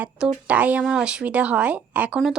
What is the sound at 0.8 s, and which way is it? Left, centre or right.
A woman's voice, centre.